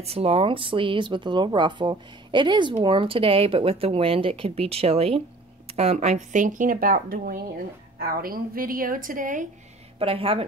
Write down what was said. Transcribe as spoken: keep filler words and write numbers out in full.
It's long sleeves with a little ruffle. It is warm today, but with the wind it could be chilly. Um, I'm thinking about doing an outing video today, but I haven't.